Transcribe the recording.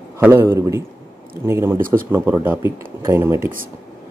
Hello everybody, இன்றைக்கி நம்ம discuss பண்ண போகிற டாபிக் கைனமேட்டிக்ஸ்.